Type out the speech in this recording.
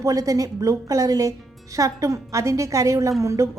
അതുപോലെ തന്നെ ബ്ലൂ കളറിലെ ഷർട്ടും അതിന്റെ കരയുള്ള മുണ്ടും.